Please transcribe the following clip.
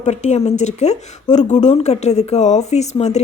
Property அமைஞ்சிருக்கு. ஒரு godown கட்டுறதுக்கு, ஆஃபீஸ் மாதிரி.